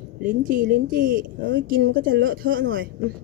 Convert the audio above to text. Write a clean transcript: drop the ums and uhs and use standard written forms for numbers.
ลิ้นจี่ลิ้นจี่เอ้ยกินมันก็จะเลอะเทอะหน่อย